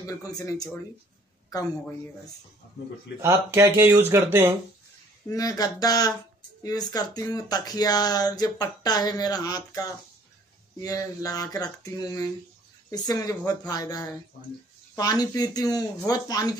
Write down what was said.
बिल्कुल से नहीं छोड़ी, कम हो गई है बस। आप क्या क्या यूज करते हैं? मैं गद्दा यूज़ करती हूँ, तकिया, जो पट्टा है मेरा हाथ का, ये लगा के रखती हूँ मैं, इससे मुझे बहुत फ़ायदा है। पानी पीती हूँ, बहुत पानी।